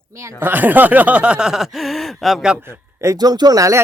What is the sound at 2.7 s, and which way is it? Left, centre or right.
Speech, right.